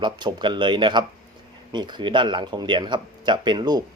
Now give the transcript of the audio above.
รับชมกันเลยนะครับ นี่คือด้านหลังของเหรียญครับ จะเป็นรูป